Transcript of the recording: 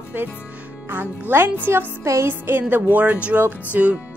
Outfits and plenty of space in the wardrobe to